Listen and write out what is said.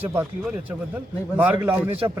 पातळीवर याच्याबद्दल मार्ग लावण्याचा.